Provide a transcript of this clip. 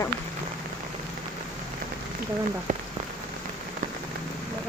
ഇതാ കണ്ടോ.